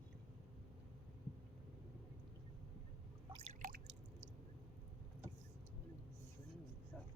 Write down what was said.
(no speech)